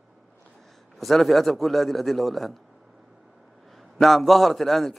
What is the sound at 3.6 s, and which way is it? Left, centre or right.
A man's voice, centre.